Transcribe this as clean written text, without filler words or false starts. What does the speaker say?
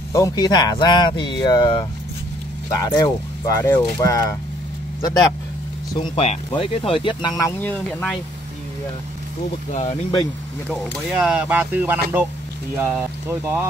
Tôm khi thả ra thì tả đều, tỏa đều và rất đẹp, sung khỏe. Với cái thời tiết nắng nóng như hiện nay thì khu vực Ninh Bình nhiệt độ với 34 35 độ thì tôi có.